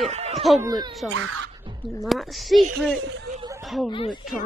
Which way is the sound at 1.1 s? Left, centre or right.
Right.